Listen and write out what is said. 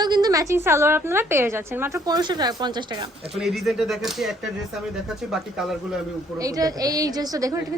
কিন্তু ম্যাচিং সালোয়ার আপনারা পেয়ে যাচ্ছেন মাত্র 1550 টাকা। এখন এই ডিজাইনটা দেখাচ্ছি, একটা ড্রেস আমি দেখাচ্ছি, বাকি কালারগুলো আমি উপরে। এই ড্রেসটা দেখুন, এটা।